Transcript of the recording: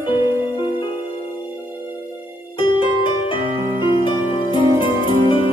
(no speech)